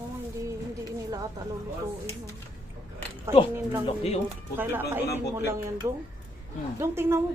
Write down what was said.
Hindi nila ata lulutuin. Oh. Kainin lang laki, oh. Kainin mo lang yan, Dong. Dong, tingnan mo.